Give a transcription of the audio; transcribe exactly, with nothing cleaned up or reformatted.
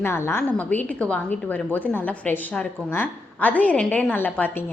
நாளாக நம்ம வீட்டுக்கு வாங்கிட்டு வரும்போது நல்லா ஃப்ரெஷ்ஷாக இருக்குங்க. அதே ரெண்டே நாளில் பார்த்தீங்க.